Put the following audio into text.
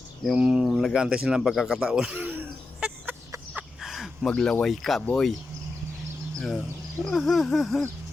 Yung nag-aantay sila ng pagkakataon. Maglaway ka, boy.